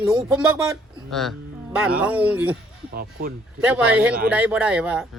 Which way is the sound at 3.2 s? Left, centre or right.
Right.